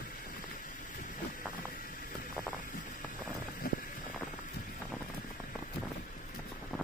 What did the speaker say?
(no speech)